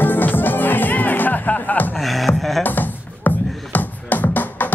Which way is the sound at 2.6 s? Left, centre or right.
Left.